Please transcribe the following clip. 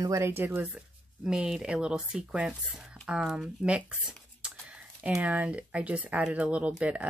And what I did was made a little sequence mix, and I just added a little bit